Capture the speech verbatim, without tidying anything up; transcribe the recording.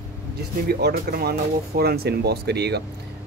जिसने भी ऑर्डर करवाना वो फ़ौरन से इनबॉक्स करिएगा।